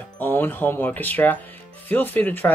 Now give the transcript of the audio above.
Own home orchestra, feel free to try.